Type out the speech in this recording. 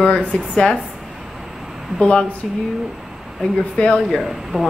Your success belongs to you and your failure belongs.